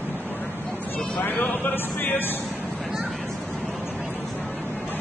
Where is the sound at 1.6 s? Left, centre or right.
Left.